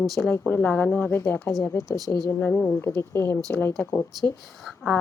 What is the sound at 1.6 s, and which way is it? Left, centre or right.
Speech, left.